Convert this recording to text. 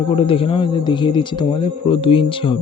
করে দেখে নাও, এই যে দেখিয়ে দিচ্ছি তোমাদের, পুরো 2 ইঞ্চি হবে।